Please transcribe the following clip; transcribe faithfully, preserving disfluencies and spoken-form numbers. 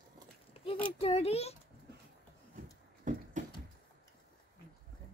Is it dirty?